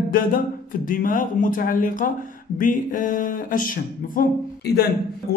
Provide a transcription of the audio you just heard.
محددة في الدماغ متعلقة بالشم، مفهوم؟ إذا.